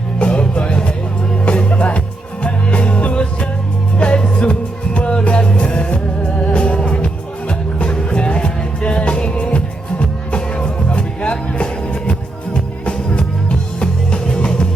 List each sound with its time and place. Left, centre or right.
0.2 s music: left